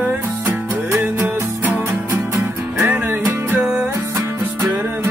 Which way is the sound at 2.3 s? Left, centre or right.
Centre.